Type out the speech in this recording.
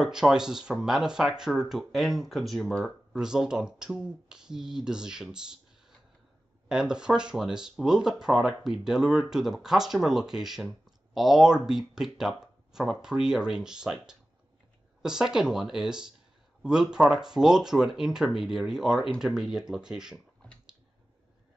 Choices from manufacturer to end consumer result on two key decisions. And the first one is, will the product be delivered to the customer location or be picked up from a pre-arranged site? The second one is, will product flow through an intermediary or intermediate location?